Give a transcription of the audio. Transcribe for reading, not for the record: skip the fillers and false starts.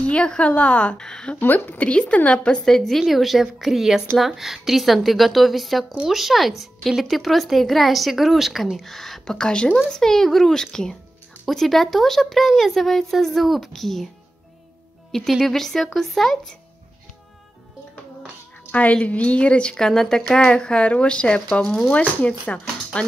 Ехала! Мы Тристана посадили уже в кресло. Тристан, ты готовишься кушать? Или ты просто играешь игрушками? Покажи нам свои игрушки. У тебя тоже прорезываются зубки? И ты любишь все кусать? А Эльвирочка, она такая хорошая помощница.